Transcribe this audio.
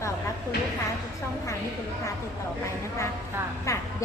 ตอบรับคุณลูกค้าทุกช่องทางที่คุณลูกค้าติดต่อไปนะคะ ค่ะ ค่ะ